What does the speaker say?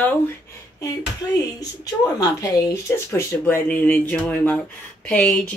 And please join my page. Just push the button and join my page.